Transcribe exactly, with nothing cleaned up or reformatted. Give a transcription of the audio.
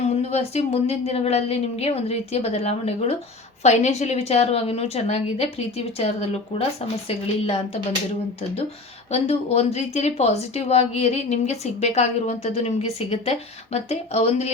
ಮುಂದುವರಿಸಿ. ಮುಂದಿನ ದಿನಗಳಲ್ಲಿ ನಿಮಗೆ ಒಂದು ರೀತಿಯ ಬದಲಾವಣೆಗಳು ಫೈನಾನ್ಷಿಯಲಿ ವಿಚಾರವಾಗಿಯೂ ಚೆನ್ನಾಗಿದೆ, ಪ್ರೀತಿ ವಿಚಾರದಲ್ಲೂ ಕೂಡ ಸಮಸ್ಯೆಗಳಿಲ್ಲ ಅಂತ ಬಂದಿರುವಂಥದ್ದು. ಒಂದು ಒಂದು ರೀತಿಯಲ್ಲಿ ಪಾಸಿಟಿವ್ ಆಗಿ ಇರಿ, ನಿಮಗೆ ಸಿಗಬೇಕಾಗಿರುವಂಥದ್ದು ನಿಮಗೆ ಸಿಗುತ್ತೆ. ಮತ್ತು ಒಂದು.